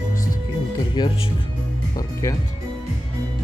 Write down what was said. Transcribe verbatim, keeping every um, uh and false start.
Ось такий інтер'єрчик, паркет.